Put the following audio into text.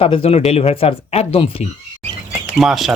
তাদের জন্য delivery charge একদম ফ্রি। মাশাআল্লাহ।